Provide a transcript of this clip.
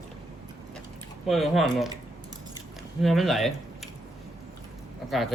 บ่ได้ร้อนเนาะ เหงื่อมันไหล อากาศ